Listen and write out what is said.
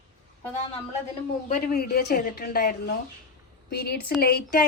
അപ്പോൾ നമ്മളതിന് മുമ്പൊരു വീഡിയോ ചെയ്തിട്ടുണ്ടായിരുന്നു, പീരീഡ്സ് ലേറ്റ്.